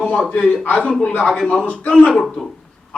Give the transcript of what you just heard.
যে আয়োজন করলে আগে মানুষ কান্না করতো।